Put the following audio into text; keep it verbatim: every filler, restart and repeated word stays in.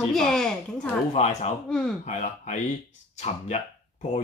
好嘢，警察。好快手，嗯，係啦，喺尋日破。